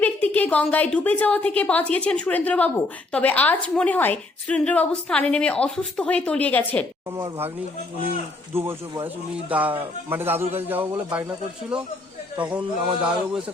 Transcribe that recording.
ব্যক্তিকে গঙ্গায় ডুবে যাওয়া থেকে বাঁচিয়েছেন সুরেন্দ্রবাবু। তবে আজ মনে হয় সুরেন্দ্রবাবু স্নানে নেমে অসুস্থ হয়ে তলিয়ে গেছেন। আমার ভাগ্নি, উনি 2 বছর বয়স, উনি মানে দাদুর কাছে যাবো বলে বায়না করছিল। তখন আমার জামাইবাবু এসে।